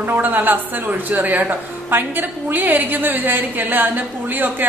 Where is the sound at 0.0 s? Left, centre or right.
Right.